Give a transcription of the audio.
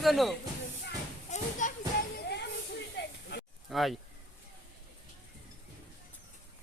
কেন? আয়।